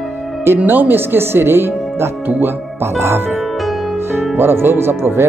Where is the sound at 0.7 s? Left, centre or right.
Right.